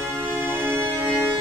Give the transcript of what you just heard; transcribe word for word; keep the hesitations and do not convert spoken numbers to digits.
(no speech)